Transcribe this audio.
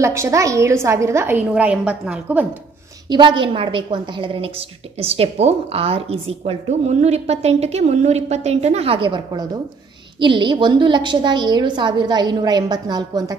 1,07,584 ಬಂತು. ಇವಾಗ ಏನು ಮಾಡಬೇಕು ಅಂತ ಹೇಳಿದ್ರೆ next step R is equal to 328ಕ್ಕೆ 328ನ ಹಾಗೆ ಬರ್ಕೊಳ್ಳೋದು. ಇಲ್ಲಿ 1,07,584 ಅಂತ.